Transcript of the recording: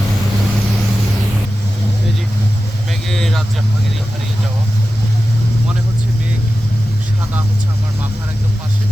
এই যে মেঘের রাজ্যে হারিয়ে যাওয়া, মনে হচ্ছে মেঘ সাদা হচ্ছে আমার মাথার একদম পাশে।